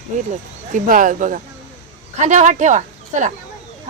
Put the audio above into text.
बघितलं? ती बाळ बघा. खांद्यावर हात ठेवा. चला.